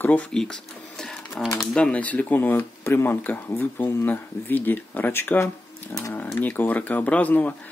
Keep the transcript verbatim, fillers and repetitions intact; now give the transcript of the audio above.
Кров X. Данная силиконовая приманка выполнена в виде рачка, некого ракообразного.